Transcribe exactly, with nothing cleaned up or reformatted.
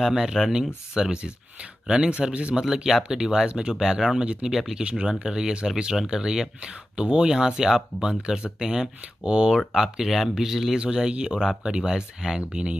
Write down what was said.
है running services. Running services मतलब कि आपके डिवाइस में जो बैकग्राउंड में जितनी भी एप्लीकेशन रन कर रही है, सर्विस रन कर रही है, तो वो यहाँ से आप बंद कर सकते हैं और आपकी रैम भी रिलीज़ हो जाएगी और आपका डिवाइस हैंग भी नहीं।